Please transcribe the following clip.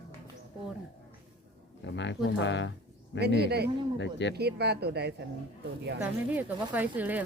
ปูน่ะ ก็หมายความว่าแม่นี่ได้ 7 คิดว่าตัวใดสันตัวเดียว แต่ไม่เรียกก็ว่าค่อยซื้อเลข